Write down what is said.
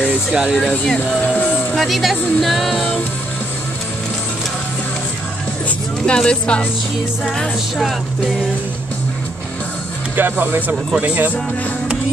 Scotty doesn't know. Scotty doesn't know. Now they stop. She's out shopping. Guy probably thinks I'm recording him.